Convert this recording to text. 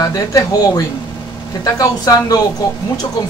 De este joven que está causando mucho conflicto.